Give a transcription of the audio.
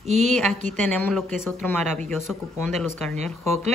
Y aquí tenemos lo que es otro maravilloso cupón de los Garnier Hogle.